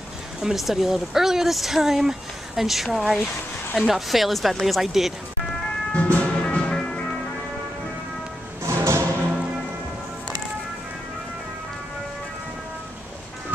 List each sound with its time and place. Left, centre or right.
0.4 s speech: centre
5.9 s music: left
8.6 s music: right